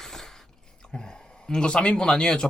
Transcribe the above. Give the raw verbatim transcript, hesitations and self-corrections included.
이거 삼 인분 아니에요. 저.